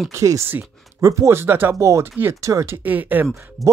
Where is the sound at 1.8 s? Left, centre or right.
Right.